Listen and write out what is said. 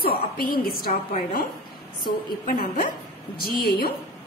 So அப்பயும் இங்கே stop ஆயிடும். ஸோ இப்போ நம்ம ஜியையும்